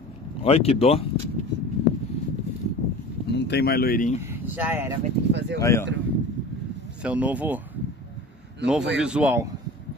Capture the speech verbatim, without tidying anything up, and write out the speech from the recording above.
Olha que dó. Não tem mais loirinho. Já era, vai ter que fazer Aí, outro. Ó. Esse é o novo, novo, novo visual.